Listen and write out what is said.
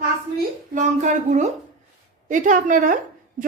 কাশ্মীরি লঙ্কার গুঁড়ো। এটা আপনারা